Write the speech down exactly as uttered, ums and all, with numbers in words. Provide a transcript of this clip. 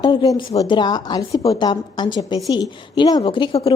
Games వద్దురా, అలసిపోతాం అని చెప్పేసి ఇలా ఒకరికొకరు.